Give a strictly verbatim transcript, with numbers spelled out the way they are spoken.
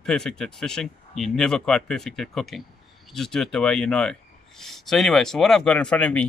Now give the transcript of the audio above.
perfect at fishing. You're never quite perfect at cooking. You just do it the way you know. So anyway, so what I've got in front of me